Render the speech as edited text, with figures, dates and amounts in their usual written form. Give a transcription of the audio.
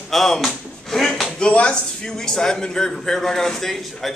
The last few weeks I haven't been very prepared when I got on stage. I